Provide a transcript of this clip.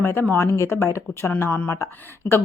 అయితే మార్నింగ్ అయితే బయట కూర్చొని ఉన్నాం అనమాట. ఇంకా.